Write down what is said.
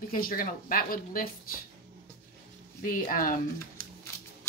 Because that would lift the